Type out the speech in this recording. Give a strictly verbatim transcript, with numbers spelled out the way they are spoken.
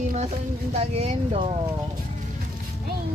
Masa minta gendong.